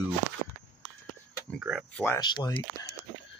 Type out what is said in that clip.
Let me grab flashlight.